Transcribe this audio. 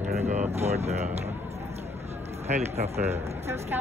We're gonna go aboard the helicopter.